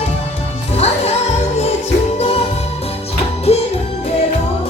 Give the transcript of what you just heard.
사랑의 증거 잡히는 대로.